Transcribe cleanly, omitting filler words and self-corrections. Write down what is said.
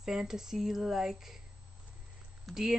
Fantasy like D.